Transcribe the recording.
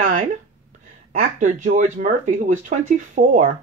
Actor George Murphy, who was 24.